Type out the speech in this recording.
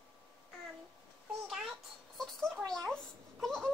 We got 16 Oreos, put it in.